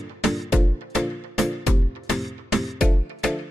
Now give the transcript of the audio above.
(no speech)